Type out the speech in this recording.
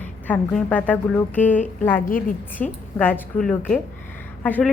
থানকুনি পাতাগুলোকে লাগিয়ে দিচ্ছি গাছগুলোকে। আসলে।